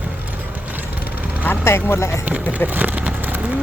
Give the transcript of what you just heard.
หานแตกหมดแหละ